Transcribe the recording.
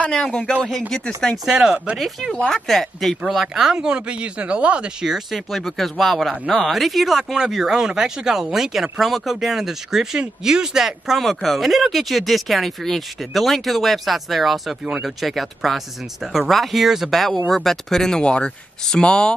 Right now I'm gonna go ahead and get this thing set up, but if you like that Deeper, like I'm gonna be using it a lot this year, simply because why would I not? But if you'd like one of your own, I've actually got a link and a promo code down in the description. Use that promo code and it'll get you a discount if you're interested. The link to the website's there also if you wanna go check out the prices and stuff. But right here is about what we're about to put in the water. Small